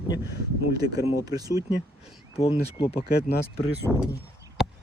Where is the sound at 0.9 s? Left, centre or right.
Centre.